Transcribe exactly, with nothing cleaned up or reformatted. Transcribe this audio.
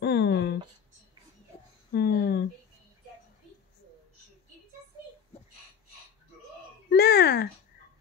Hmm. Hmm. Nah.